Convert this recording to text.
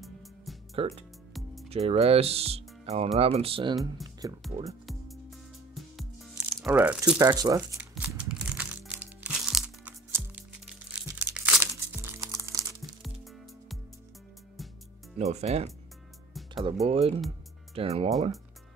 Kirk, Jerry Rice, Allen Robinson, Kid Reporter. All right, 2 packs left. Noah Fant, Tyler Boyd, Darren Waller.